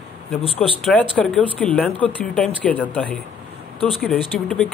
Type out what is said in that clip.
जब उसको स्ट्रेच करके उसकी लेंथ को 3 टाइम्स किया जाता है तो उसकी रेजिस्टिविटी पे।